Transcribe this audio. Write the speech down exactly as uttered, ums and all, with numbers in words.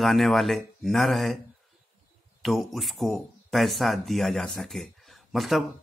लगाने वाले न रहे तो उसको पैसा दिया जा सके। मतलब।